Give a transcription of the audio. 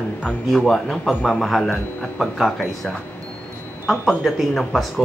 Ang diwa ng pagmamahalan at pagkakaisa. Ang pagdating ng Pasko.